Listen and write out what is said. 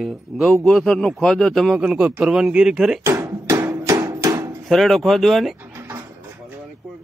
ગૌ ગોસરનું ખોદો, તમે કોઈ પરવાનગીરી ખરી સરેડો ખોદવાની?